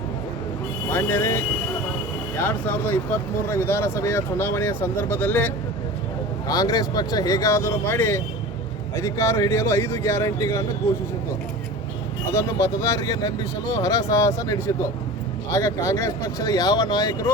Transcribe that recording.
ಮಾನ್ಯರೇ, 2023ರ ವಿಧಾನಸಭೆಯ ಚುನಾವಣೆಯ ಸಂದರ್ಭದಲ್ಲಿ ಕಾಂಗ್ರೆಸ್ ಪಕ್ಷ ಹೇಗಾದರೂ ಮಾಡಿ ಅಧಿಕಾರ ಹಿಡಿಯಲು 5 ಗ್ಯಾರಂಟಿಗಳನ್ನು ಘೋಷಿಸಿತು. ಅದನ್ನು ಮತದಾರರಿಗೆ ನಂಬಿಸಲು ಹರಸಾಹಸ ನಡೆಸಿತು. ಆಗ ಕಾಂಗ್ರೆಸ್ ಪಕ್ಷದ ಯಾವ ನಾಯಕರು.